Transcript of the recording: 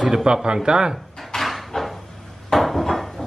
De pap hangt aan.